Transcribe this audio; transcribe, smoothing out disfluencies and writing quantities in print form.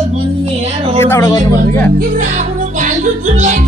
यताबाट गर्नुपर्छ क्या। तिम्रो आफ्नो भाल्नु तिमीलाई।